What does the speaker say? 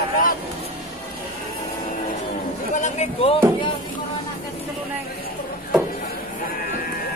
Walang nego ya.